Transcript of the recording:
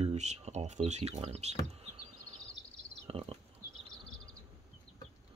Off those heat lamps.